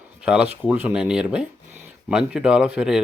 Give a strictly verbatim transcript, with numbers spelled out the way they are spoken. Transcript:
చాలా స్కూల్స్ ఉన్నాయి near by. మంచి డెవలప్ ఏరియా.